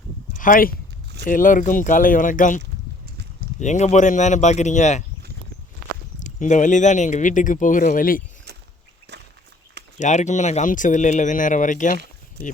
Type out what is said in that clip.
Hi எல்லோருக்கும் காலை வணக்கம். எங்கே போகிறேன்னு தானே பார்க்குறீங்க? இந்த வழி தான் எங்கள் வீட்டுக்கு போகிற வழி. யாருக்குமே நான் காமிச்சதில்லை இல்லை இது நேரம் வரைக்கும்.